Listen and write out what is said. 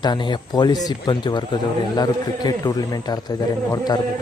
ಠಾಣೆಯ ಪೊಲೀಸ್ ಸಿಬ್ಬಂದಿ ವರ್ಗದವರು ಎಲ್ಲರೂ ಕ್ರಿಕೆಟ್ ಟೂರ್ನಿಮೆಂಟ್ ಆಡ್ತಾ ಇದ್ದಾರೆ, ನೋಡ್ತಾ ಇರ್ಬೋದು.